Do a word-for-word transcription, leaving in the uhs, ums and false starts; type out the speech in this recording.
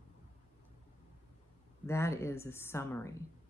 That is a summary.